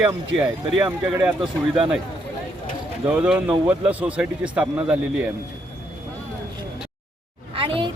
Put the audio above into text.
आमची आहे, तरी आमच्याकडे आता सुविधा नाही. जवळजवळ 90ला सोसायटीची स्थापना झालेली आहे आमची. आणि.